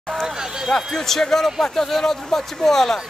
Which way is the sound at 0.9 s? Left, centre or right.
Centre.